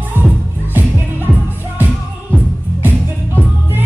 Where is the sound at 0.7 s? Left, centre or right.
Right.